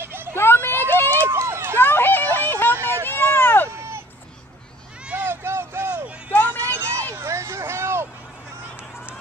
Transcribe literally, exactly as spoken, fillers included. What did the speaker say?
Go, Maggie! Go, Haley! Help Maggie out! Go, go, go! Go, Maggie! Where's your help?